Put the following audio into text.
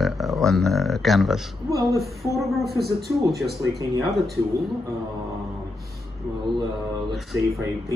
on canvas? Well, the photograph is a tool just like any other tool. Let's say if I